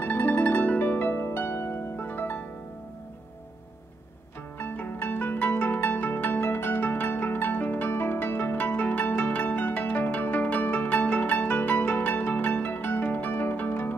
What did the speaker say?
(no speech)